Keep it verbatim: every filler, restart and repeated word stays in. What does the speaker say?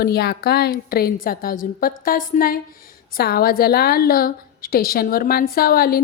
पण या काय, ट्रेनचा तर अजून पत्ताच नाही. सहा वाजायला आलं, स्टेशनवर माणसं आली.